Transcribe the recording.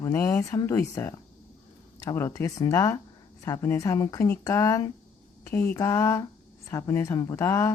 4분의 3도 있어요. 답을 어떻게 쓴다? 4분의 3은 크니까 K가 4분의 3보다.